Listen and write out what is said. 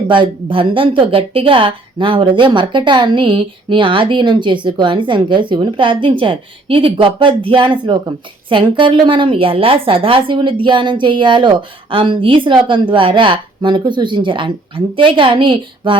బంధంతో గట్టిగా నా హృదయ మర్కటాన్ని నీ ఆధీనం చేసుకో అని శంకర్ శివుని ప్రార్థించారు. ఇది గొప్ప ధ్యాన శ్లోకం. శంకర్లు మనం ఎలా సదాశివుని ధ్యానం చేయాలో ఈ శ్లోకం ద్వారా మనకు సూచించారు. అంతేగాని వారు